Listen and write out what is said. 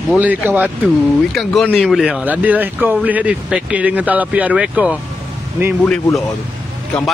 Buleh ike batu, ike goni buleh ha. Tadi lah ekor buleh tadi, package denge tilapia duo ekor. Ni buleh pulok tu. Ike.